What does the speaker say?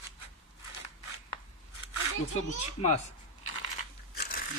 Yoksa bu çıkmaz.